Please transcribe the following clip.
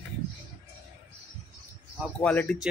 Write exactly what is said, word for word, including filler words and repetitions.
आप quality check.